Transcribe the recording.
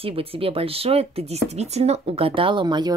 Спасибо тебе большое, ты действительно угадала мое.